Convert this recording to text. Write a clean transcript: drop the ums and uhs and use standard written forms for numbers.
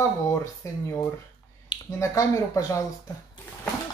Favor, señor. Не на камеру, пожалуйста.